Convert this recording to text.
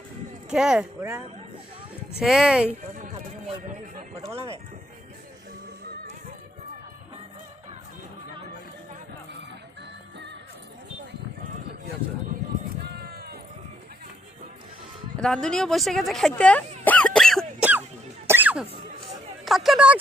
কে? ওরা সেই। কথা বলা হবে। রাঁধুনিও বসে গেছে খাইতে। কাকে ডাক।